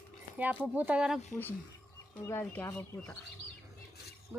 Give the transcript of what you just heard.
వేప పూతగానే పూసింది ఉగాదికి వేప పూత.